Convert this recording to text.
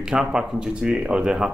Car parking duty, or the